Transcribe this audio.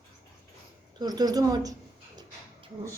Durdurdum hocam.